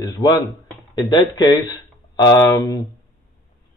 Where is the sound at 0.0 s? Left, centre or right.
Centre.